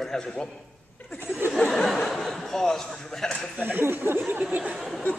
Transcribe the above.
Has a role. Pause for dramatic effect.